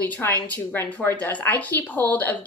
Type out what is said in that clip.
Trying to run towards us. I keep hold of